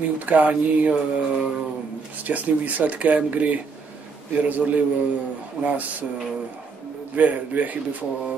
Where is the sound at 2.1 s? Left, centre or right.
Right.